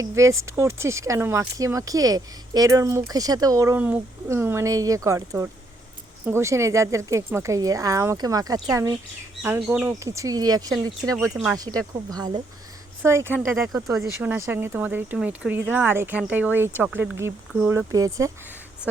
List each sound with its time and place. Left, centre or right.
0.0 s speech: centre
12.1 s speech: centre